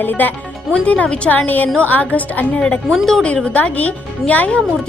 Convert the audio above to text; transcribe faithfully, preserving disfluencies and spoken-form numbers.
ಮುಂದಿನ ವಿಚಾರಣೆಯನ್ನು ಆಗಸ್ಟ್ ಹನ್ನೆರಡಕ್ಕೆ ಮುಂದೂಡಿರುವುದಾಗಿ ನ್ಯಾಯಮೂರ್ತಿ.